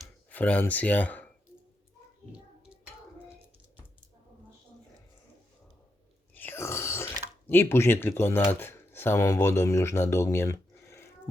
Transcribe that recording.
Francja. I później tylko nad samą wodą, już nad ogniem.